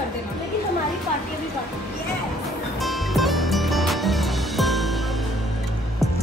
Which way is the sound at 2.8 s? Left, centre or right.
Centre.